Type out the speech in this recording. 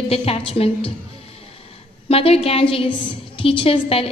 Detachment. Mother Ganges teaches that